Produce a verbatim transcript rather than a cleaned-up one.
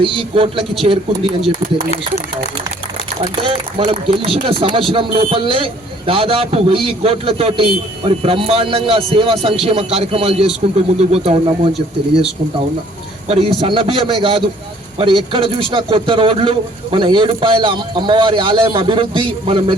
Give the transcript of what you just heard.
వెయ్యి కోట్లకి చేరుకుంది అని చెప్పి తెలియజేసుకుంటా ఉన్నా. అంటే మనం గెలిచిన సంవత్సరం లోపలనే దాదాపు వెయ్యి కోట్లతోటి మరి బ్రహ్మాండంగా సేవా సంక్షేమ కార్యక్రమాలు చేసుకుంటూ ముందుకు పోతా ఉన్నాము అని చెప్పి తెలియజేసుకుంటా ఉన్నా. మరి ఈ సన్నబియ్యమే కాదు, మరి ఎక్కడ చూసినా కొత్త రోడ్లు, మన ఏడుపాయల అమ్- అమ్మవారి ఆలయం అభివృద్ధి, మన.